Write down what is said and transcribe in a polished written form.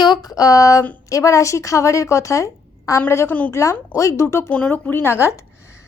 হোক, এবার আসি খাবারের কথায়। আমরা যখন উঠলাম ওই 2:15-20 নাগাদ।